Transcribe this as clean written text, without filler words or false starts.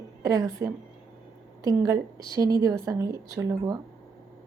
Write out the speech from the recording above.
രഹസ്യം. തിങ്കൾ, ശനി ദിവസങ്ങളിൽ ചൊല്ലുക.